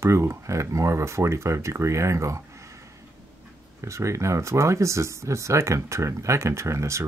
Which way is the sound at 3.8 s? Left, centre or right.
Right.